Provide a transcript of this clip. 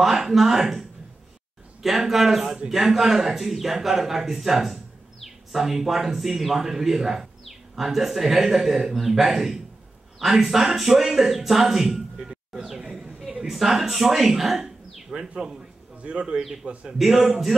What not? Camcorder got discharged. Some important scene we wanted to videograph. And just I held that battery. And it started showing the charging. 80%. It started showing, huh? Went from 0 to 80%. 0